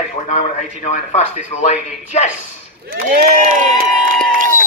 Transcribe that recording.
8.91 89, the fastest lady, Jess! Yeah!